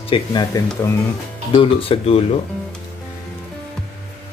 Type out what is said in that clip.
Check natin tong dulo sa dulo.